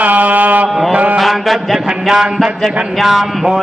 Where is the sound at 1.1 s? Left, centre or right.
Centre.